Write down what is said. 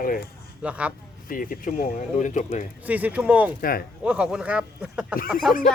เลย เหรอครับ 40 ชั่วโมงนะดูจนจบเลย 40 ชั่วโมง ใช่ โอ้ยขอบคุณครับ ช่อง